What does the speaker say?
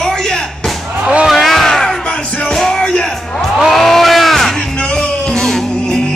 Oh yeah. Oh yeah. Everybody say, oh yeah. Oh yeah. You didn't know.